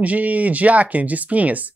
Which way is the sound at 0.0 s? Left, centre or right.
Right.